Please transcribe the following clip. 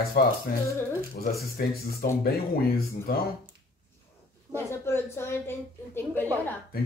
Mais fácil, né? Uhum. Os assistentes estão bem ruins, não estão? Essa produção tem que melhorar. Tem.